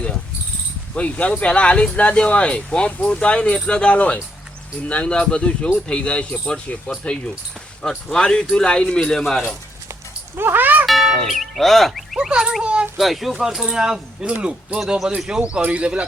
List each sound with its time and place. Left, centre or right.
0.9 s speech: left
7.8 s speech: centre
10.3 s a sound: right
10.8 s music: centre
11.3 s speech: centre
12.3 s speech: centre
13.0 s speech: centre
14.3 s speech: right